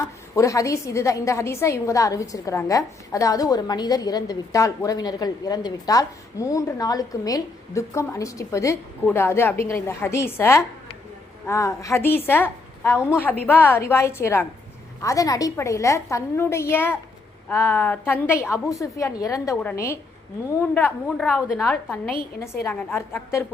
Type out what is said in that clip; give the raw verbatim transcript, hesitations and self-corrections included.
ஒரு ஹதீஸ் இதுதான். இந்த ஹதீஸை இவங்க தான் அறிவிச்சிருக்கிறாங்க. அதாவது ஒரு மனிதர் இறந்து விட்டால், உறவினர்கள் இறந்து விட்டால் மூன்று நாளுக்கு மேல் துக்கம் அனுஷ்டிப்பது கூடாது அப்படிங்கிற இந்த ஹதீஸை ஹதீஸை உம்மு ஹபீபா ரிவாயத் செய்கிறாங்க. அதன் அடிப்படையில் தன்னுடைய தந்தை அபூ சுஃபியான் இறந்த உடனே மூன்றா மூன்றாவது நாள் தன்னை என்ன செய்கிறாங்க, அக்தர்.